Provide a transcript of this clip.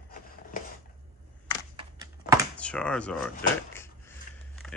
Charizard deck.